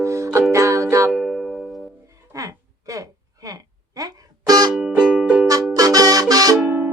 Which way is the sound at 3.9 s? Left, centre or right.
Right.